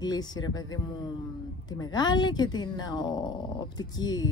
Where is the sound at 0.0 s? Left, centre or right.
Centre.